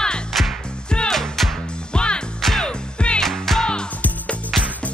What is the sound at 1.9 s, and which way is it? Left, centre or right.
Music, left.